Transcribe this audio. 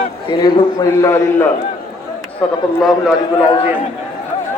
ইনিল হুকমু ইল্লা লিল্লাহ। সাদাকাল্লাহুল আলিয়্যুল আযীম।